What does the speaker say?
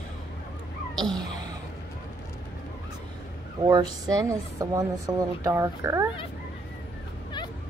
And Orson is the one that's a little darker.